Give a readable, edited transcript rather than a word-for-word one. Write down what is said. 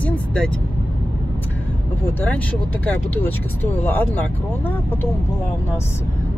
Сдать. Вот, раньше вот такая бутылочка стоила 1 крона, потом была у нас